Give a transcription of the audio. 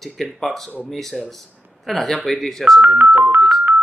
Chickenpox o measles, kana siya pwede siya sa dermatologist.